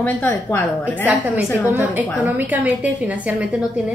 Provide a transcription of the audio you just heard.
Momento adecuado, ¿verdad? Exactamente, como económicamente y financieramente no tiene.